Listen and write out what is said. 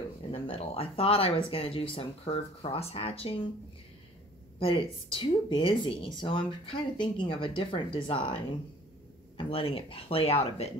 In the middle. I thought I was going to do some curved crosshatching, but it's too busy. So I'm kind of thinking of a different design. I'm letting it play out a bit.